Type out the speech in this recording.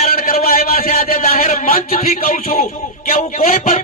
કરવા આવ્યા છે. આજે જાહેર મંચથી કહું છું કે હું કોઈ પણ